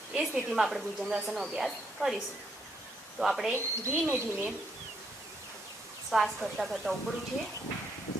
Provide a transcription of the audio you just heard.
એ સ્થિતિમાં આપણે ભુજંગાસનનો અભ્યાસ કરીશું. તો આપણે ધીમે ધીમે શ્વાસ કરતાં કરતાં ઉપર ઉઠીએ.